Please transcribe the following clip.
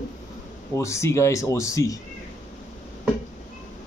OC guys, OC.